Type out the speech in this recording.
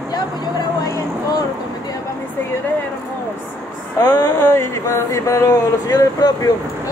Ya, pues yo grabo ahí en corto, ¿me entiendes? Para mis seguidores hermosos. Ah, y para los seguidores propios.